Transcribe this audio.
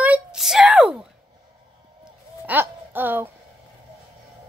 Two! Uh-oh.